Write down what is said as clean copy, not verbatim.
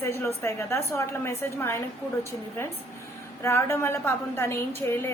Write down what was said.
మెసేజ్లు వస్తాయి కదా, సో అట్లా మెసేజ్ మా ఆయనకు కూడా వచ్చింది ఫ్రెండ్స్. రావడం వల్ల పాపం తను ఏం చేయలేదు.